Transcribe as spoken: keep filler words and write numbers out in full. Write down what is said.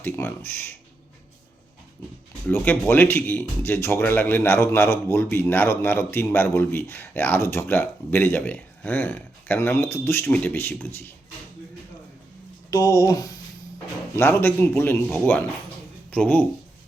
মানুষ। লোকে বলে ঠিকই যে ঝগড়া লাগলে নারদ নারদ বলবি, নারদ নারদ তিনবার বলবি, আরও ঝগড়া বেড়ে যাবে। হ্যাঁ, কারণ আমরা তো দুষ্টুমিটা বেশি বুঝি। তো নারদ একদিন বললেন, ভগবান প্রভু।